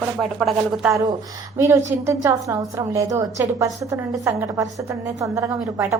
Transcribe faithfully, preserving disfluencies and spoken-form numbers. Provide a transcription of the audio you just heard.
కూడా బయటపడగలుగుతారు. మీరు చింతించాల్సిన అవసరం లేదు. చెడు పరిస్థితి నుండి, సంకట పరిస్థితి నుండి తొందరగా మీరు బయట.